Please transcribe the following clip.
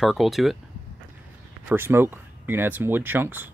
Charcoal to it. For smoke, you can add some wood chunks.